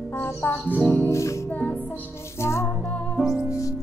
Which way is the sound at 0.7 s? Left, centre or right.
Centre.